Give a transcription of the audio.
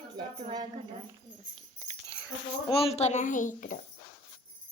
तुम्हाला खोटं वाटलं. ओम पण आहे इकडं.